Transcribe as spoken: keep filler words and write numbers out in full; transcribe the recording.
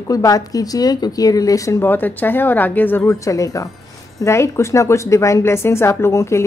बिल्कुल बात कीजिए, क्योंकि ये रिलेशन बहुत अच्छा है और आगे ज़रूर चलेगा, राइट। कुछ ना कुछ डिवाइन ब्लेसिंग्स आप लोगों के लिए।